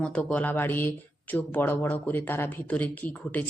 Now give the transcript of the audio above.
মতো গলা বাড়িয়ে চোখ বড় বড় করে তারা ভিতরে কি ঘটেছে।